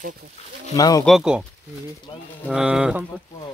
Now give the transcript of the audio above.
Mango coco. Sí. Ah.